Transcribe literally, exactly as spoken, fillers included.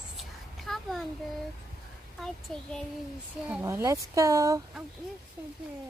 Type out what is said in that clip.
Come on, dude. I take it. Come on, let's go. I'm.